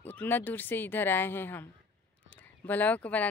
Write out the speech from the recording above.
उतना दूर से इधर आए हैं हम ब्लॉग बनाने।